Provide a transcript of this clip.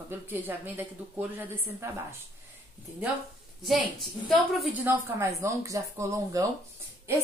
Cabelo, porque já vem daqui do couro já descendo pra baixo, entendeu? Gente, então pro vídeo não ficar mais longo, que já ficou longão, esse